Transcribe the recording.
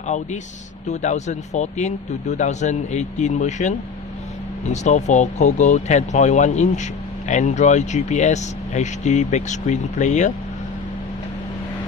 Altis 2014 to 2018 version, installed for Kogo 10.1 inch, Android GPS, HD big screen player.